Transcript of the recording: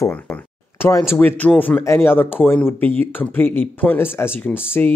Trying to withdraw from any other coin would be completely pointless, as you can see.